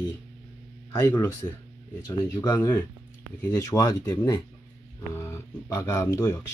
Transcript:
이 하이글로스, 저는 유광을 굉장히 좋아하기 때문에 마감도 역시.